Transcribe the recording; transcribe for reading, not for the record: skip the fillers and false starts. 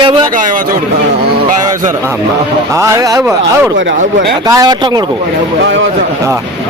കായവാച്ച കൊടുക്കും. കായവാച്ച തരാം. ആ, അത് കൊടുക്കും. കായവട്ടം കൊടുക്കും. കായവാച്ച. ആ.